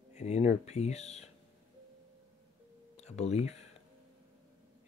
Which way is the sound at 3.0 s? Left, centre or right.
Left.